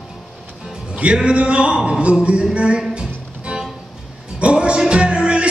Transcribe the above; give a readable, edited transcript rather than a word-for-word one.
Get another long and loaded night. Boys, you better really.